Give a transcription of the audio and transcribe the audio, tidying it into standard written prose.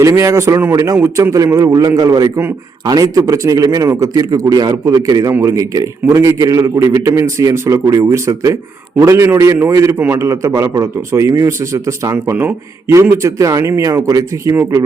எளிமையாக சொல்லணும் அப்படின்னா உச்சம் தலை முதல் உள்ளங்கால் வரைக்கும் அனைத்து பிரச்சனைகளையுமே நமக்கு தீர்க்கக்கூடிய அற்புத கீரை தான் முருங்கைக்கீரை. முருங்கைக்கீரையில் இருக்கக்கூடிய விட்டமின் சி சொல்லக்கூடிய உயிர் சத்து உடலினுடைய நோய் எதிர்ப்பு மண்டலத்தை பலப்படுத்தும். ஸோ இம்யூன் சிஸ்டத்தை ஸ்ட்ராங் பண்ணும். இரும்பு சத்து அனிமியாவை குறைத்து ஹீமோகுளோபின்.